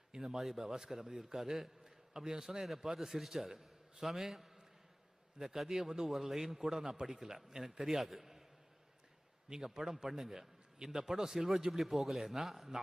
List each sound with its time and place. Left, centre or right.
0.1 s a sound: centre
0.3 s a man's voice: centre
5.5 s a man's voice: centre
9.5 s a man's voice: centre